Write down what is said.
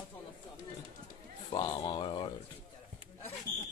Fan vad jag har gjort.